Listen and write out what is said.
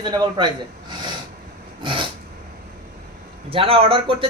Reasonable প্রাইসে। যারা order করতে